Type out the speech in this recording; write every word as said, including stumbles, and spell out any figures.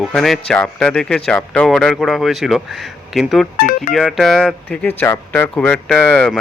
ওখানে চাপটা দেখে চাপটাও অর্ডার করা হয়েছিল, কিন্তু টিকিয়াটা থেকে চাপটা খুব একটা।